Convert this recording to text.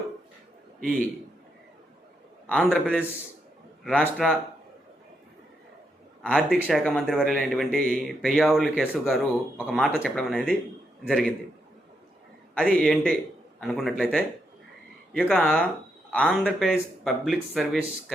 ఈ ఆంధ్రప్రదేశ్ రాష్ట్ర ఆర్థిక శాఖ మంత్రి వర్యులైనటువంటి పయ్యావుల కేశవ్ గారు ఒక మాట చెప్పడం అనేది జరిగింది. అది ఏంటి అనుకున్నట్లయితే, ఈ యొక్క ఆంధ్రప్రదేశ్ పబ్లిక్ సర్వీస్.